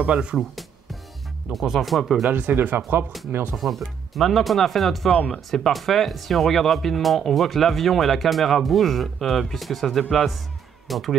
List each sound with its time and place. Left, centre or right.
0.0 s speech: right
0.4 s music: centre
1.5 s speech: centre
2.5 s speech: right
3.5 s speech: centre